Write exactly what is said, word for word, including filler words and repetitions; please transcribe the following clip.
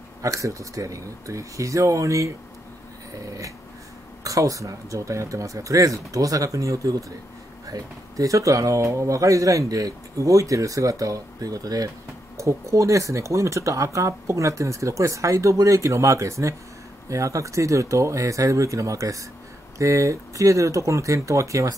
アクセルとステアリングという非常に、えー、カオスな状態になってますが、とりあえず動作確認用ということで、はい。で、ちょっとあの、わかりづらいんで、動いてる姿ということで、ここですね、ここ今ちょっと赤っぽくなってるんですけど、これサイドブレーキのマークですね。えー、赤くついてると、えー、サイドブレーキのマークです。で、切れてるとこの点灯が消えます。